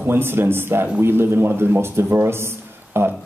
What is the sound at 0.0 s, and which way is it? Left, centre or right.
A man's voice, right.